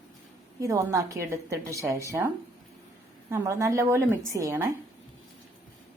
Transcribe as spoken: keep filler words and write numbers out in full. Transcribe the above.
ഇതൊന്നാക്കി എടുത്തിട്ട് ശേഷം നമ്മൾ നല്ലപോലെ മിക്സ് ചെയ്യണേ.